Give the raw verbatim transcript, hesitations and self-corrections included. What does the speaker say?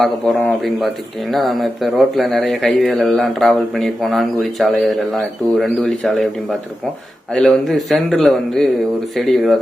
பார்க்க போகிறோம் அப்படின்னு பார்த்துக்கிட்டிங்கன்னா, நம்ம இப்போ ரோட்டில் நிறைய ஹைவேலெல்லாம் ட்ராவல் பண்ணியிருப்போம். நான்கு வழிச்சாலை, அதிலெல்லாம் டூ ரெண்டு வழிச்சாலை அப்படின்னு பார்த்துருப்போம். அதில் வந்து சென்டரில் வந்து ஒரு செடி.